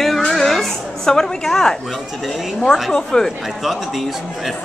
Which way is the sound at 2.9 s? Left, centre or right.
Centre.